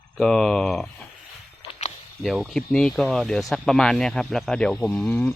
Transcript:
ก็ เดี๋ยวคลิปนี้ก็เดี๋ยวสักประมาณเนี้ยครับ แล้วก็เดี๋ยวผม